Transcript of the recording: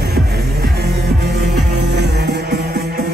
(no speech)